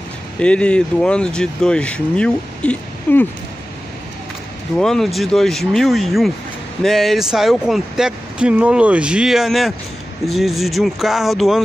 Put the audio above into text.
Ele do ano de 2001. Do ano de 2001, né? Ele saiu com tecnologia, né? De um carro do ano.